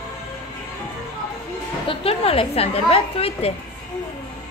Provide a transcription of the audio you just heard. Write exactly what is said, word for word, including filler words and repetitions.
Tu turno, Alexander. Ve, subite.